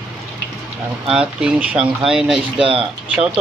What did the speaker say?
Ang ating Shanghai na isda. Shout